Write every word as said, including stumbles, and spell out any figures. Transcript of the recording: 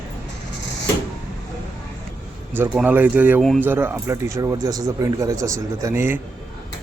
जर कोणाला इथे येऊन जर आपल्या टी शर्टवरती असं जर प्रिंट करायचं असेल तर त्यांनी.